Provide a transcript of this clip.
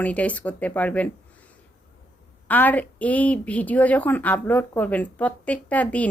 Monetize করতে পারবেন। আর এই ভিডিও যখন আপলোড করবেন প্রত্যেকটা দিন।